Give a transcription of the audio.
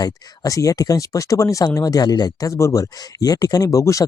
आहेत, असे या ठिकाणी स्पष्टपणे सांगण्यामध्ये आलेले आहे. त्याचबरोबर या ठिकाणी बघू शकता.